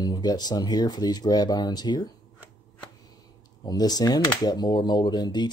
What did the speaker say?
And we've got some here for these grab irons here. On this end, we've got more molded in detail.